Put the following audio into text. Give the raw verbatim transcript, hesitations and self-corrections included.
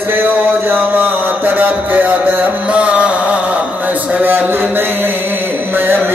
के हो जावां। तड़प के आदे अम्मा मैं सवाली नहीं, मैं।